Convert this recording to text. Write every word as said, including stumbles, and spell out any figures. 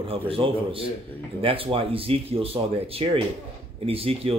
Hovers over us. Yeah. And that's why Ezekiel saw that chariot. In Ezekiel.